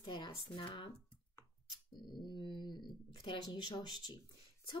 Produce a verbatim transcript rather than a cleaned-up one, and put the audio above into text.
Teraz na, w teraźniejszości. Co